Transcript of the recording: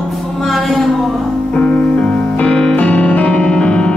Fumaleho.